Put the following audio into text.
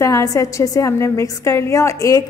तरह से अच्छे से हमने मिक्स कर लिया और एक